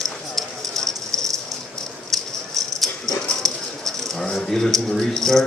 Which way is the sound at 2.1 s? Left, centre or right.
Centre.